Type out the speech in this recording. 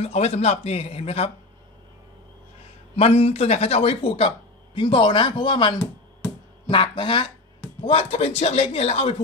เอาไว้สำหรับนี่เห็นไหมครับ มันส่วนใหญ่เขาจะเอาไว้ผูกกับ pink ball นะ เพราะว่ามัน หนักนะฮะ เพราะว่าถ้าเป็นเชือกเล็กเนี่ยแล้วเอาไปผูก